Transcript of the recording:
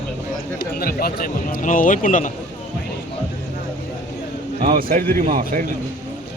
అన్న వైపు ఉండన్న. సైడ్ తిరిగి మా సైడ్ తిరిగి.